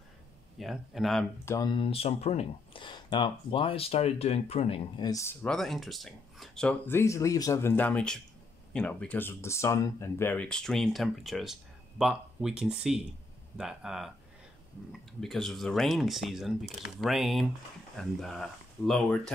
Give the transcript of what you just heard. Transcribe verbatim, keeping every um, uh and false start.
Yeah, and I've done some pruning. Now, why I started doing pruning is rather interesting. So these leaves have been damaged, you know, because of the sun and very extreme temperatures, but we can see that uh, because of the rainy season, because of rain and uh, lower